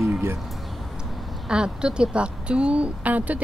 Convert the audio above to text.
Huguette. En tout et partout, en tout.